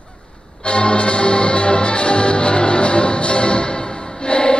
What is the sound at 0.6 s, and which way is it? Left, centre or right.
Music, left.